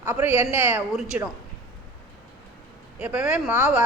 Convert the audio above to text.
அப்புறம் எண்ணெய் உரிச்சிடும். எப்போவுமே மாவு.